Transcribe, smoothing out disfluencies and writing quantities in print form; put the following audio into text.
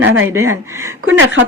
อะไรด้วยกันคุณเขา